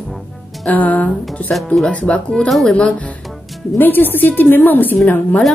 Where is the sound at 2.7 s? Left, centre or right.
Left.